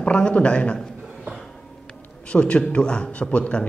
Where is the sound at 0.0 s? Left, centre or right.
Left.